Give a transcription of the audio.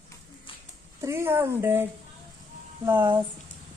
300 plus.